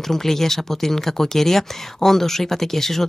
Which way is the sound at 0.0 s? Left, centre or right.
Centre.